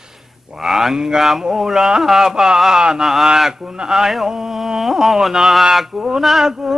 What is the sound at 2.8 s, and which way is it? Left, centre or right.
Music, right.